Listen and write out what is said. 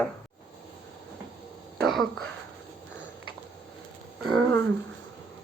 Так.